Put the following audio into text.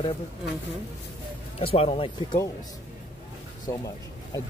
Whatever. That's why I don't like pickles so much.